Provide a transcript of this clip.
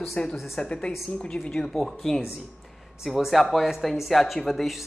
875 dividido por 15. Se você apoia esta iniciativa, deixe